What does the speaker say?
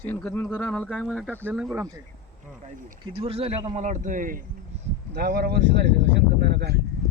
शेणखत मिनखत रानाला काय मला टाकलेलं नाही बरं आमच्या. किती वर्ष झाले आता, मला वाटतंय 10-12 वर्ष झाले त्याला शेणखत नाही ना काय.